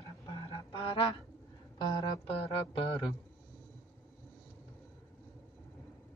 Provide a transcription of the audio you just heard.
Para para para para para.